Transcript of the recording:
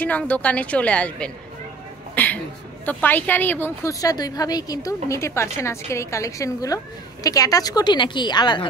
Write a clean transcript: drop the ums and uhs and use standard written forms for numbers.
নং দোকানে চলে আসবেন। তো পাইকারি এবং খুচরা দুইভাবেই কিন্তু নিতে পারছেন আজকের এই কালেকশনগুলো। ঠিক অ্যাটাচ কোটি নাকি আলাদা?